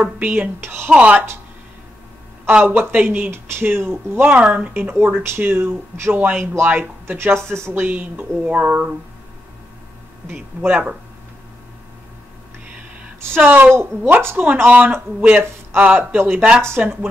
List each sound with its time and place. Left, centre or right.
0.0 s speech: right
0.6 s speech: right
0.8 s speech: right
2.6 s speech: right
4.4 s speech: right
4.8 s speech: right
7.3 s speech: centre
7.6 s speech: right
10.6 s speech: right
13.2 s speech: right
16.2 s speech: right
16.8 s speech: right